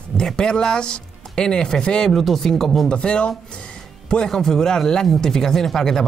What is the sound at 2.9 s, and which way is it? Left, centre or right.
Speech, left.